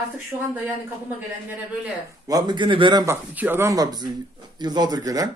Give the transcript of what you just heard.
Artık şu anda yani kapıma gelenlere böyle Var mı gene veren bak, iki adam var bizim yıllardır gelen.